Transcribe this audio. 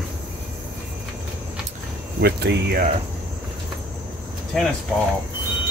With the tennis ball.